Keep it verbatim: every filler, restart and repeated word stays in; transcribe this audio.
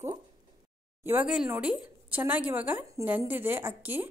ಇವಾಗ ಇಲ್ಲಿ ನೋಡಿ, ಚೆನ್ನಾಗಿ ಇವಾಗ ನೆಂದಿದೆ ಅಕ್ಕಿ.